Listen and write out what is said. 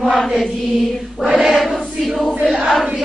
المعتدين. ولا تفسدوا في الأرض.